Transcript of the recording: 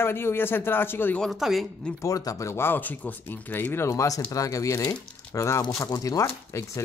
Venido bien esa entrada, chicos. Digo, bueno, está bien, no importa. Pero wow, chicos, increíble lo más entrada que viene, ¿eh? Pero nada, vamos a continuar. Excelente.